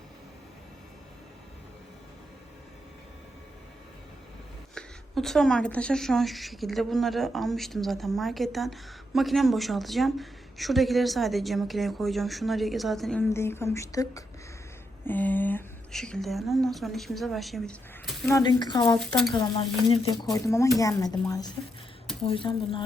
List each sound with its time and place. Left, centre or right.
4.7 s a woman's voice: centre
19.3 s stir: centre